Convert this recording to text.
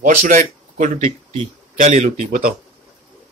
What should I equal to T? क्या ले लूँ टी बताओ।